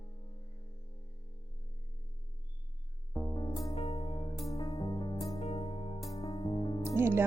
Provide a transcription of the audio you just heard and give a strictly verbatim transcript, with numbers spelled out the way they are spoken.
ഇനി എല്ലാം.